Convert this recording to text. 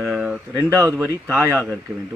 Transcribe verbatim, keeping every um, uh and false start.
ரெண்டாவது வரி தாயாக இருக்க வேண்டும்.